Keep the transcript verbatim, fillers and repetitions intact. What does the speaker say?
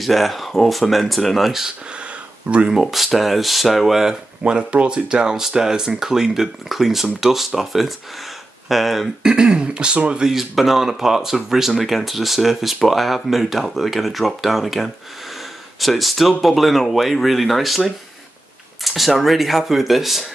Uh, all fermented a nice room upstairs. So uh, when I've brought it downstairs and cleaned it, cleaned some dust off it, um, some of these banana parts have risen again to the surface, but I have no doubt that they're going to drop down again. So it's still bubbling away really nicely. So I'm really happy with this.